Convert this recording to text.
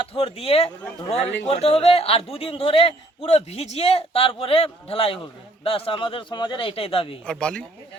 পাথর দিয়ে রোল করতে হবে আর দুদিন ধরে পুরো ভিজিয়ে তারপরে ঢালাই হবে। ব্যাস, আমাদের সমাজের এইটাই দাবি। আর বালি?